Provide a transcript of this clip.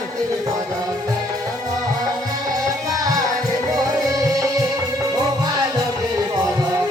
পদ।